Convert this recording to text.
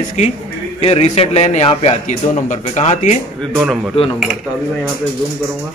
इसकी ये reset line यहाँ पे आती है 2 नंबर पे। कहाँ आती है? 2 नंबर। 2 नंबर। तो अभी मैं यहाँ पे जूम करूँगा।